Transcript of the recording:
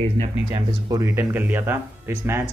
ने अपनी चैंपियनशिप को रिटर्न कर लिया था। तो इस मैच।